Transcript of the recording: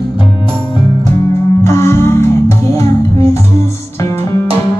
I can't resist.